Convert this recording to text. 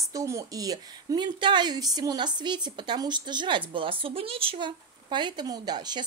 Простому и минтаю, и всему на свете, потому что жрать было особо нечего. Поэтому, да, сейчас.